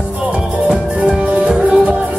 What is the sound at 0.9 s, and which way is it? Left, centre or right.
Music, right.